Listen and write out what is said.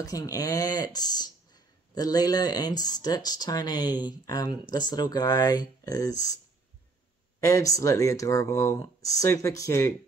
Looking at the Lilo and Stitch Tonie. This little guy is absolutely adorable, super cute.